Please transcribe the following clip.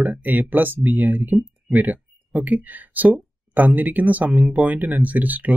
ഇവിടെ A plus B ആയിരിക്കും വരിക. ഓക്കെ, സോ തന്നിരിക്കുന്ന സമ്മിങ് പോയിന്റിനനുസരിച്ചിട്ടുള്ള